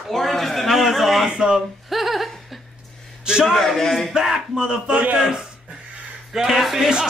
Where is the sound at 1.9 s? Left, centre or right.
Centre.